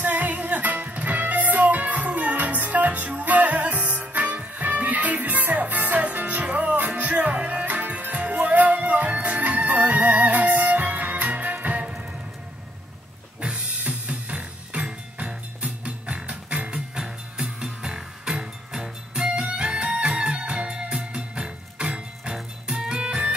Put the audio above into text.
So cool and statuesque. Behave yourself, says Georgia. Welcome to burlesque.